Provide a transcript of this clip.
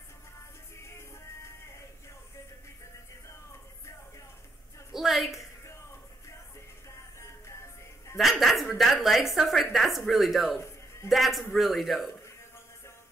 Like, that leg stuff, right? That's really dope. That's really dope.